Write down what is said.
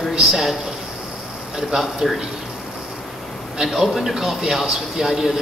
Very sadly at about 30 and opened a coffee house with the idea that